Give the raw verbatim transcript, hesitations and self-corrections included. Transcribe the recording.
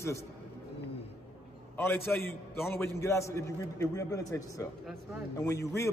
System. All they tell you, the only way you can get out is if you re- rehabilitate yourself. That's right. And when you rehabilitate